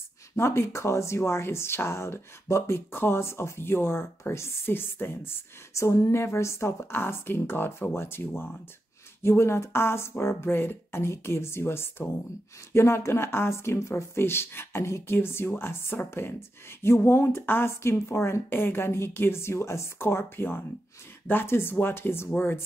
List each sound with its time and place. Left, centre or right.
0.4 s speech: left